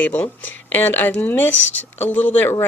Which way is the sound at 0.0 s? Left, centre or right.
Left.